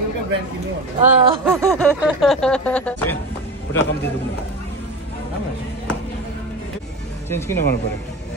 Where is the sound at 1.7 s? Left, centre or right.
Centre.